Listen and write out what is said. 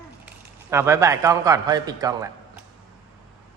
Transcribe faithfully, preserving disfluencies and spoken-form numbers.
เอา bye bye กล้องก่อนพ่อจะปิดกล้องแหละ